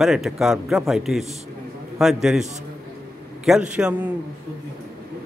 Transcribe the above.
Baryta carb graphites, where there is calcium.